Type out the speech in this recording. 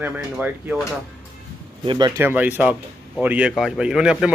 हमें इनवाइट किया हुआ था। ये बैठे हैं भाई साहब और ये आकाश भाई, इन्होंने अपने।